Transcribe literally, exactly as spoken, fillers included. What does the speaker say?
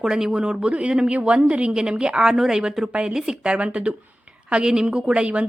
ಕೂಡ ನೀವು ನೋಡ್ಬೋದು. ಇದು ನಮಗೆ ಒಂದು ರಿಂಗ್ಗೆ ನಮಗೆ ಆರುನೂರ ಐವತ್ತು ರೂಪಾಯಲ್ಲಿ ಸಿಗ್ತಾ ಇರುವಂಥದ್ದು. ಹಾಗೆ ನಿಮಗೂ ಕೂಡ ಈ ಒಂದು.